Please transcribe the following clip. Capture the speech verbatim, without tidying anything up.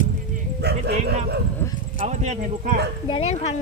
เฮ็ดเองครับ เอาเทศให้ลูกค้า อย่าเล่นพัง